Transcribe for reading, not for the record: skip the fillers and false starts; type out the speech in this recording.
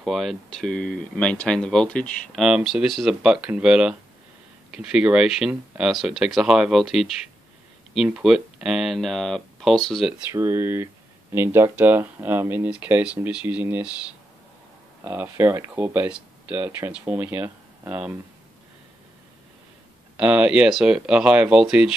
Required to maintain the voltage. So this is a buck converter configuration, so it takes a high voltage input and pulses it through an inductor. In this case I'm just using this ferrite core based transformer here. Yeah, so a higher voltage.